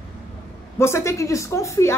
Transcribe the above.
Você tem que desconfiar.